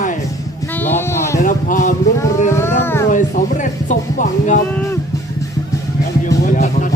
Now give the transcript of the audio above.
รอผ่านได้รับความรุ่งเรืองร่ำรวยสำเร็จสมหวังครับ